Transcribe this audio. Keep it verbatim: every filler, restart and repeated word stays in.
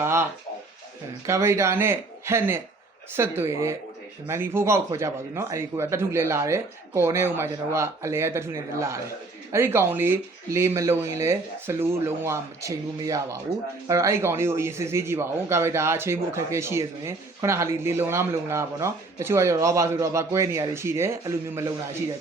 ကာဘရိုတာနဲ့ head နဲ့ဆက်သွယ်တဲ့ manifold ကောက်ခေါ်ကြပါစို့နော်အဲဒီကိုကသတ္တုလဲလာတယ်ကော်နဲ့ဟိုမှာကျွန်တော်ကအလဲကသတ္တုနဲ့လဲလာတယ်အဲ့ဒီကောင်လေးလေမလုံရင်လဲစလိုးလုံးဝမချိန်လို့မရပါဘူး။အဲ့တော့အဲ့ဒီကောင်လေးကိုအရင်စစ်ဆေးကြည့်ပါဦး။ကာဘရိုတာကချိန်ဖို့အခက်အခဲရှိရဆိုရင်ခုနဟာလေးလေလုံလားမလုံလားပေါ့နော်တချို့ကကျတော့ရောဘာဆိုတော့ဘာကွဲနေရတယ်ရှိတယ်အဲ့လိုမျိုးမလုံတာရှိတယ်။